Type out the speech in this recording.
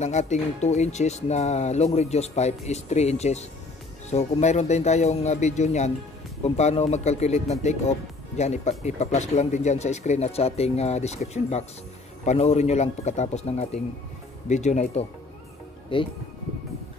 Ng ating 2 inches na long radius pipe is 3 inches. So kung mayroon din tayong video niyan kung paano mag-calculate ng take off, yan ipa-flash ko lang din dyan sa screen at sa ating description box. Panoorin nyo lang pagkatapos ng ating video na ito. Okay?